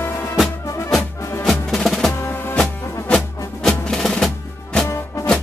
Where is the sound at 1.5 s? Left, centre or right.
Centre.